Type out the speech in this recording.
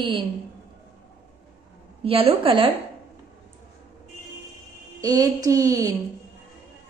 Yellow color 18.